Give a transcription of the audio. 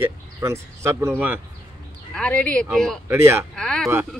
Okay friends, start பண்ணுவோமா? நான் ready. எப்பயோ. ரெடியா? வா.